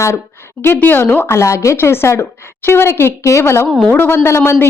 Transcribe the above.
గిద్యోను అలాగే చేశాడు. చివరికి కేవలం 300 మంది.